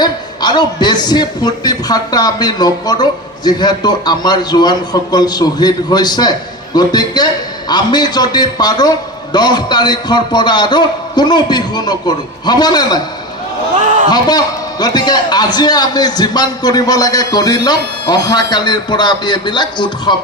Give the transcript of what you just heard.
আৰু বেছি ফূৰ্তি ফাৰ্তা আমি নকৰোঁ, যিহেতু আমাৰ জোৱানসকল শ্বহীদ হৈছে। গতিকে আমি যদি পাৰোঁ 10 তাৰিখৰ পৰা আৰু কোনো বিহু নকৰোঁ, হ'বনে নাই? হ'ব। গতিকে আজিয়ে আমি যিমান কৰিব লাগে কৰি ল'ম, অহাকালিৰ পৰা আমি এইবিলাক উৎসৱ।